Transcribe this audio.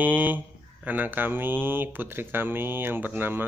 Anak kami, putri kami yang bernama